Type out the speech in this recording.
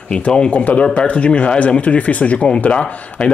Então, um computador perto de R$ 1.000 é muito difícil de encontrar, ainda.